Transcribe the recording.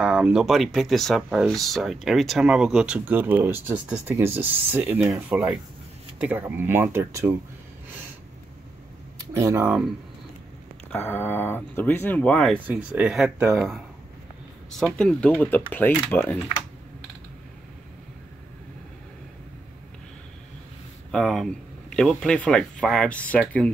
Nobody picked this up. I was like, every time I would go to Goodwill, it's just this thing is just sitting there for like, I think like a month or two. And the reason why I think it had the something to do with the play button. It will play for like 5 seconds.